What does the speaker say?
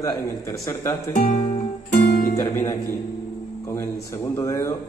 En el tercer traste y termina aquí con el segundo dedo.